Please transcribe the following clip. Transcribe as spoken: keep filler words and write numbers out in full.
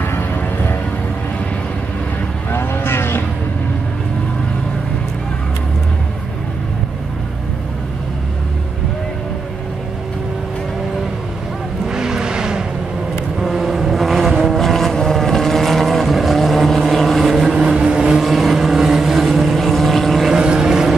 (no speech)